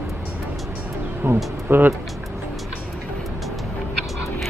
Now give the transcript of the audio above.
เปิด